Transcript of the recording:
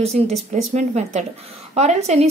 Using displacement method, or else any.